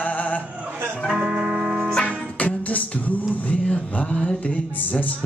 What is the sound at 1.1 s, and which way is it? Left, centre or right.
Music, right.